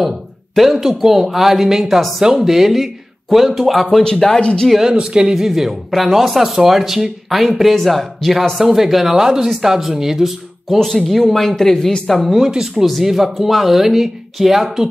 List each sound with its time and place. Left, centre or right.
0.6 s speech: centre
4.0 s speech: centre
4.4 s speech: left
4.9 s speech: right
5.3 s speech: centre
10.8 s speech: centre
12.4 s speech: centre